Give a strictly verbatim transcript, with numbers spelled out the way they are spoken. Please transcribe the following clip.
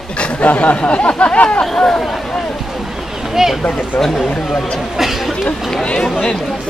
Me encanta que todos le digan guachín.